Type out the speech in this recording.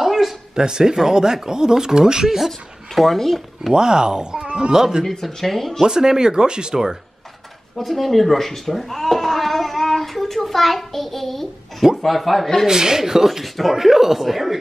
That's it for all that, all those groceries? That's 20. Wow. I love this. You need some change? What's the name of your grocery store? What's the name of your grocery store? 225888. 255888 grocery store. That's the area.